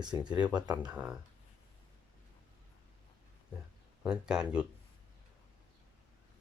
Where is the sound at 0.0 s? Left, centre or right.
Centre.